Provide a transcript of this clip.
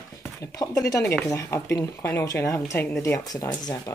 I'm going to pop the lid on again because I've been quite naughty and I haven't taken the deoxidizers out, but